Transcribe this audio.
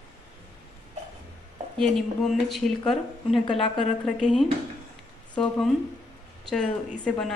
ये नींबू हमने छील कर उन्हें गला कर रख रखे हैं। सो अब हम इसे बना।